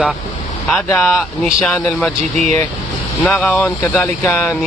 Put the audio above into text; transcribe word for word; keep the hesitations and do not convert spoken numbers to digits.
هذا نيشان المجيدية. نرى هون كذلك.